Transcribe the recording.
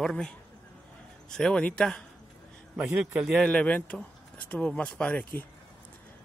Enorme. Se ve bonita. Imagino que el día del evento estuvo más padre aquí.